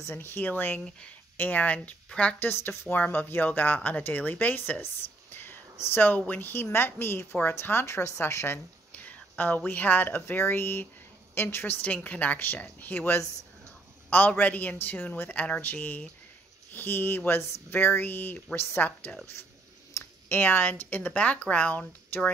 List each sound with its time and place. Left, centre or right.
0.0 s speech: left; by 2.3 s centre
2.4 s speech: left
8.9 s a sound: left
9.7 s speech: left